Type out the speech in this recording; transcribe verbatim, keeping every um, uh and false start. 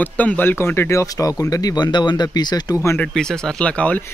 మొత్తం bulk quantity of stock ఉంటుంది. వంద వంద pieces, two hundred pieces అట్లా కావాలి.